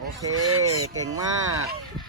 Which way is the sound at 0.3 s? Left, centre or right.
Right.